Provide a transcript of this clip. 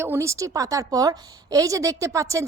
19টি পাতার পর এই যে দেখতে পাচ্ছেন।